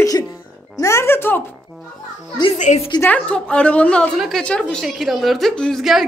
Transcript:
Nerede top? Biz eskiden top arabanın altına kaçar bu şekil alırdık. Rüzgar.